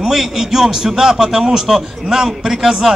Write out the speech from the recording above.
Мы идем сюда, потому что нам приказали.